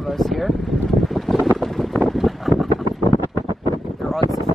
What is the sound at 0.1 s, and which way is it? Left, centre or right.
Speech, centre.